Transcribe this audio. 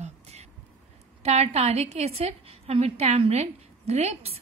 Tartaric acid हमें tamarind, grapes.